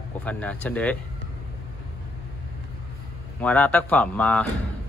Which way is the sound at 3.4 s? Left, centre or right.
Centre.